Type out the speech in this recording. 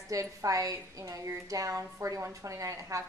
Did fight, you know, you're down 41-29 at half.